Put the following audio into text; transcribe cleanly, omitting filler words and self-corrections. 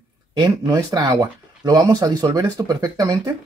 en nuestra agua. Lo vamos a disolver esto perfectamente.